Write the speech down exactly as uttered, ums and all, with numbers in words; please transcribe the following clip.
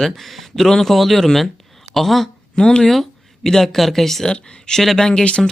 Dur, onu kovalıyorum ben. Aha, ne oluyor? Bir dakika arkadaşlar. Şöyle ben geçtim.